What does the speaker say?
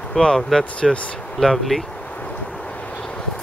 Wow, that's just lovely.